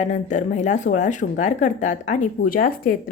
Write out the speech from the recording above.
नंतर महिला 16 शृंगार करतात आणि पूजा.